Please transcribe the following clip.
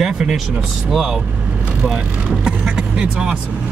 Definition of slow, but it's awesome.